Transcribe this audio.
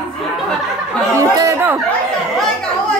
¿Y ustedes dos?